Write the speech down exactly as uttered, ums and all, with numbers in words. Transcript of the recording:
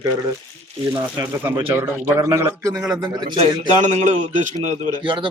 ഈ നാശനഷ്ടം സംഭവിച്ച അവരുടെ ഉപകരണങ്ങൾ നിങ്ങൾ എന്തെങ്കിലും എന്താണ് നിങ്ങൾ ഉദ്ദേശിക്കുന്നത് ഇതുവരെ? ഈ അടുത്ത.